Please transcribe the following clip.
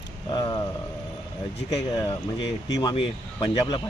जी काही म्हणजे टीम आम्ही पंजाबला.